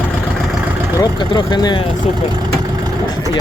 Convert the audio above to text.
Коробка трохи не супер.